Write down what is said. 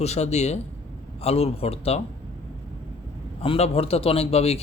খোসা দিয়ে আলুর ভর্তা। আমরা ভর্তা তো অনেকভাবেই।